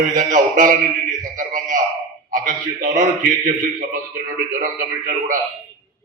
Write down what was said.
విధంగా ఉండాలని నేను ఈ సందర్భంగా ఆకాంక్షిస్తా ఉన్నాను. జిహెచ్ఎంసీకి సంబంధించినటువంటి జోనల్ కమిషనర్ కూడా.